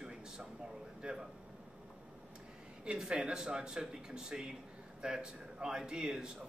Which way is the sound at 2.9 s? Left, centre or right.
Centre.